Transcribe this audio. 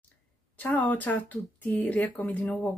Ciao, ciao a tutti, rieccomi di nuovo.